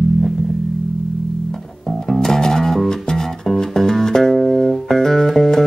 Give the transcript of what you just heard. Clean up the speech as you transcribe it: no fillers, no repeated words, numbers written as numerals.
(no speech)